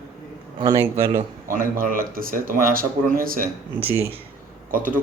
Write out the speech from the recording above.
অনেক ভালো। অনেক ভালো লাগতেছে। তোমার আশা পূরণ হয়েছে? জি। কতটুকু?